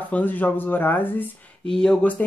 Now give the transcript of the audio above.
Fãs de Jogos Vorazes, e eu gostei.